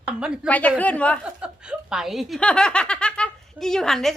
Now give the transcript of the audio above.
มัน ไปจะขึ้นบ่ ไป อีอยู่หันได้